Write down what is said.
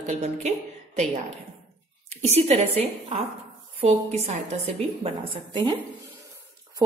Circle बनके तैयार है। इसी तरह से आप फोर्क की सहायता से भी बना सकते हैं।